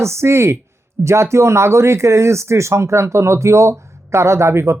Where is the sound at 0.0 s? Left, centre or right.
Right.